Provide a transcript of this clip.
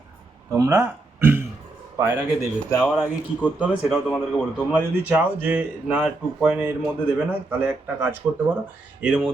তোমরা পায়রাকে দেবে। দেওয়ার আগে কী করতে হবে সেটাও তোমাদেরকে বলি। তোমরা যদি চাও যে না 2 পয়েন্ট এর মধ্যে দেবে না, তাহলে একটা কাজ করতে পারো, এর মধ্যে।